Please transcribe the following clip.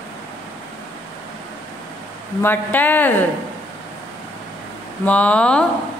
मटर। म।